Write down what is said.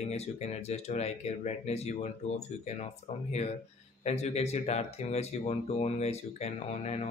Guys, you can adjust your eye care brightness. You want to off, you can off from here. And you can see dark theme guys, you want to on guys, you can on and